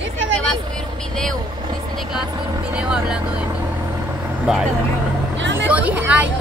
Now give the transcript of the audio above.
Dicen que va a subir un video. Dicen de que va a subir un video hablando de mí. Vaya. Y yo dije, ay,